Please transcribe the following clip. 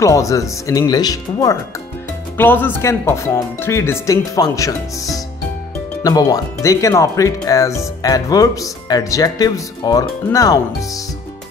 Clauses in English work? Clauses can perform three distinct functions. Number one, they can operate as adverbs, adjectives, or nouns.